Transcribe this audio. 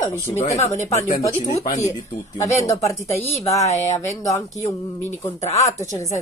Ci mettevamo nei panni un po' di tutti, avendo partita IVA e avendo anche io un mini contratto, cioè nel senso.